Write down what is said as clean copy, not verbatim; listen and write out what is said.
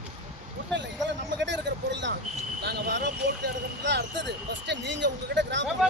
ஒன்றும் இல்லை, இதெல்லாம் நம்ம கிட்ட இருக்கிற பொருள் தான். நாங்கள் வர போட்டு எடுக்கிறது தான் அடுத்தது. ஃபர்ஸ்ட் நீங்கள் உங்ககிட்ட கிராம.